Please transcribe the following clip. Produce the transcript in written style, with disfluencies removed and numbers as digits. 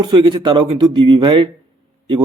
হয়ে গেছে, তারাও কিন্তু দিবিভাইয়ের।